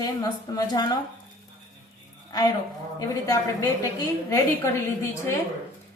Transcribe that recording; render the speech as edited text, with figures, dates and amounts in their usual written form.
મસ્ત મજાનો આયરો. એવી રીતે આપણે બે ટેકી રેડી કરી લીધી છે.